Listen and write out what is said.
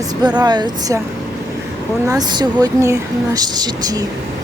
Збираються. У нас сьогодні на щиті.